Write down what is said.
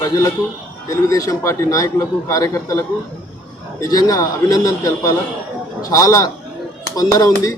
ప్రజలకు, తెలుగుదేశం పార్టీ నాయకులకు, కార్యకర్తలకు నిజంగా అభినందన తెలపాల. చాలా స్పందన ఉంది.